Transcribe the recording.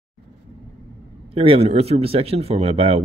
Here we have an earthworm dissection for my Bio